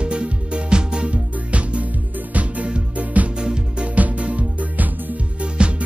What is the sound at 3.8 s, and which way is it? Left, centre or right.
Music, right.